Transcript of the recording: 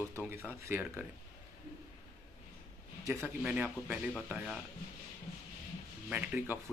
दोस्तों के साथ शेयर करें। जैसा कि मैंने आपको पहले बताया, मैट्रिक का फुल